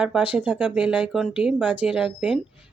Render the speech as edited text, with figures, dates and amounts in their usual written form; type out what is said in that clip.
আর পাশে থাকা বেল আইকনটি বাজিয়ে রাখবেন।